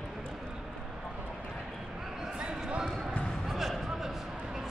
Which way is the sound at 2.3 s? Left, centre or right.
Right.